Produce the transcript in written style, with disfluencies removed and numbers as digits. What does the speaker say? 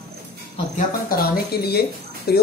अध्यापन कराने के लिए प्रयोग।